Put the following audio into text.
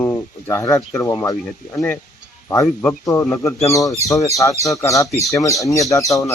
જાહેરાત કરવામાં આવી હતી અને ભાવિક ભક્તો, નગરજનો સૌએ સાથ સહકાર આપી તેમજ અન્ય દાતાઓના.